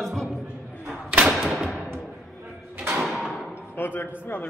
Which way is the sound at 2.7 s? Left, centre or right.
Right.